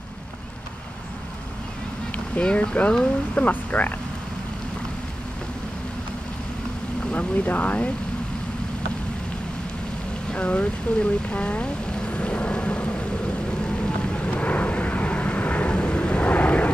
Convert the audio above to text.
Here goes the muskrat. A lovely dive. Over to the lily pad.